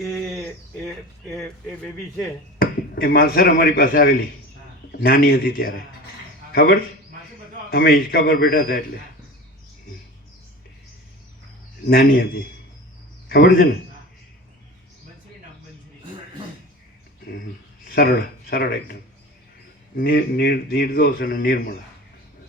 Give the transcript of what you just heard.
એ baby છે એ માલસર અમારી પાસે આવેલી, નાની હતી ત્યારે, ખબર છે? અમે હિંચકા પર બેઠા હતા એટલે નાની હતી, ખબર છે ને? સરળ સરળ એકદમ, નિર્દોષ અને નિર્મળ.